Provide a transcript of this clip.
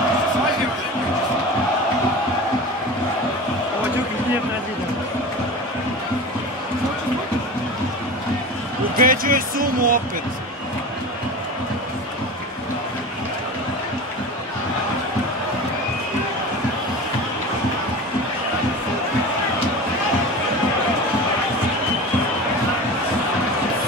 Ovo Đukić nije predvidio. Ubeđuje Sumu opet.